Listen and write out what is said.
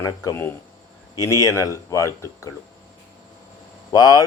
வணக்கமும் இனிய நல் வாழ்த்துக்களும். வாழ்.